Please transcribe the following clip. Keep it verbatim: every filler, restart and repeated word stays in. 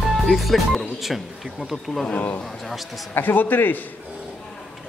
Reflect করে, বুঝছেন, ঠিক মতো তোলা যায় না। আচ্ছা, আসতেছে। একশো বত্রিশ।